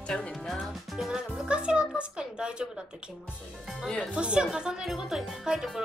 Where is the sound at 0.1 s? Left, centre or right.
Centre.